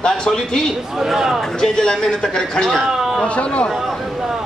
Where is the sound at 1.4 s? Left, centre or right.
Centre.